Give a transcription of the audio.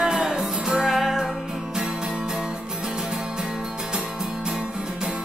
Best friend.